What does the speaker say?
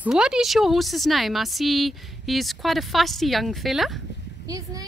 What is your horse's name? I see he's quite a feisty young fella. His name